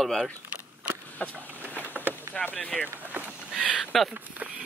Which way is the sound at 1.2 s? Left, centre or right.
Left.